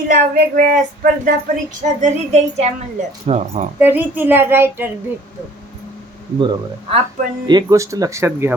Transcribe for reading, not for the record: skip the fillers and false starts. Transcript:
तिला वेगवेगळ्या स्पर्धा परीक्षा जरी द्यायच्या म्हणलं हां हां तरी तिला रायटर भेटतो. बरोबर आहे. आपण एक गोष्ट लक्षात घ्या.